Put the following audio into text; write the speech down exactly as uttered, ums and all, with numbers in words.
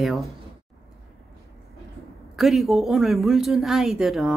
그리고 오늘 물 준 아이들은